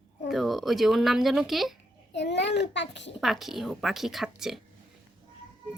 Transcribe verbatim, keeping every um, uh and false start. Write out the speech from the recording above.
তো ওই যে ওর নাম যেন কি? এর নাম পাখি। পাখি, ও পাখি খাচ্ছে।